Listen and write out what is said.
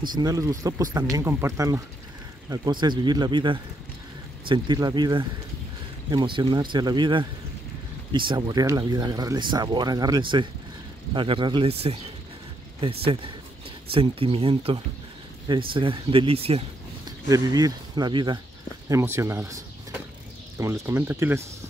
Y si no les gustó, pues también compártanlo. La cosa es vivir la vida, sentir la vida, emocionarse a la vida y saborear la vida, agarrarle sabor, agarrarle ese sentimiento, esa delicia de vivir la vida emocionadas. Como les comento, aquí les